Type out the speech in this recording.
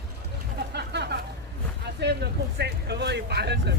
阿 Sam 嘅曲式，佢可以擺喺上。